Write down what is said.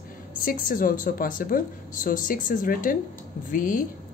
6 is also possible. So 6 is written V.